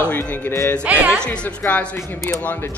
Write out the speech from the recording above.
Who you think it is. And make sure you subscribe so you can be along the